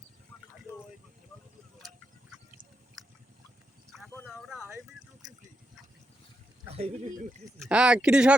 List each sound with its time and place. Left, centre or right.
3.9 s a sound: centre
6.7 s speech: right
7.6 s speech: centre